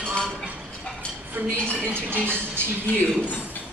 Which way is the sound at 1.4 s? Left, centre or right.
Right.